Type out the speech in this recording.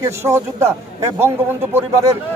সহযোদ্ধা বঙ্গবন্ধু পরিবারের।